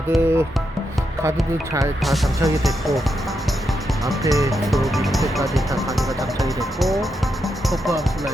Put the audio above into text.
가드도 잘 다 장착이 됐고, 앞에 또 밑에까지 다 가드가 장착이 됐고, 커프.